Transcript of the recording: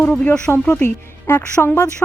Rubio সম্প্রতি এক সংবাদ।